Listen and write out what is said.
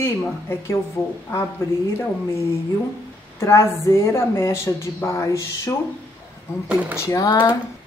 Cima é que eu vou abrir ao meio, trazer a mecha de baixo, vamos pentear.